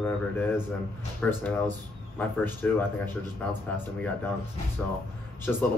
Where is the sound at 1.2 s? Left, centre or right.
Centre.